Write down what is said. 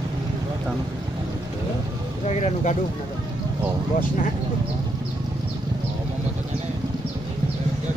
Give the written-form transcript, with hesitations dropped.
Kira-kira nu gaduh. Oh. Bosna.